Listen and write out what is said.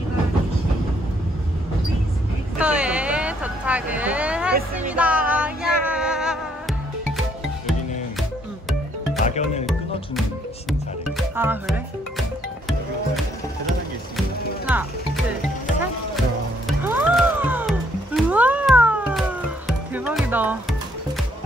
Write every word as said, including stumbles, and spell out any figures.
터에 도착을 했습니다. 야. 여기는 낙연을 끊어주는 신사래. 아, 그래? 여기 대단한 게 있습니다. 하나, 둘, 셋. 우와, 대박이다.